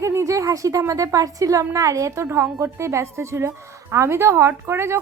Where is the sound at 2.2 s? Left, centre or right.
Right.